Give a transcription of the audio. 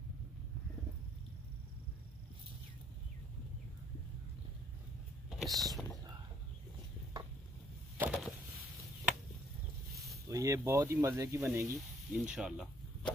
तो ये बहुत ही मज़े की बनेगी इंशाअल्लाह।